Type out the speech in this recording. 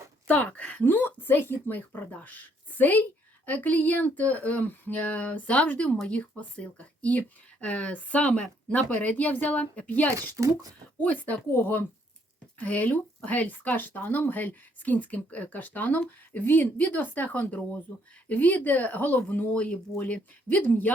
Так, ну це хід моїх продаж. Цей клієнт завжди в моїх посилках. І саме наперед я взяла 5 штук ось такого гелю, гель з каштаном, гель з кінським каштаном. Він від остеохондрозу, від головної болі, від